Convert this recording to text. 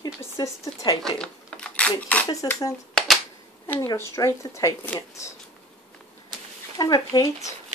You persist to taping. You keep persistent and you go straight to taping it. And repeat.